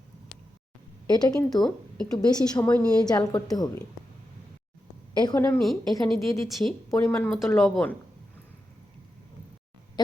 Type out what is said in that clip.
এটা কিন্তু একটু বেশি সময় নিয়ে জাল করতে হবে। এখন আমি এখানে দিয়ে দিচ্ছি পরিমাণ মতো লবণ।